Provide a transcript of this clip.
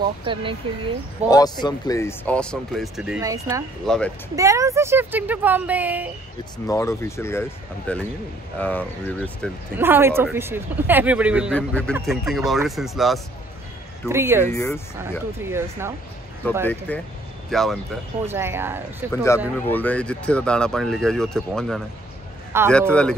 Walk करने के लिए। Awesome place, awesome place today. Nice ना? Love it. They are also shifting to Bombay. It's not official, guys. I'm telling you. We were still thinking Now it's about it. Official. Everybody will know. We've been thinking about it since last 2 3 years. Years. Yeah. 2-3 years now. तो अब देखते हैं क्या बनता है। हो जाए यार, shift हो जाए। पंजाबी में बोलते हैं, ਜਿੱਥੇ ਦਾ ਦਾਣਾ ਪਾਣੀ ਲਿਖਿਆ ਜੀ ਉੱਥੇ ਪਹੁੰਚ ਜਾਣਾ ਹੈ। ਜੇ ਇੱਥੇ ਦਾ।